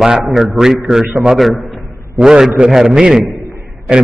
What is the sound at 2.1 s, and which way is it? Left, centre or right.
A man's voice, centre.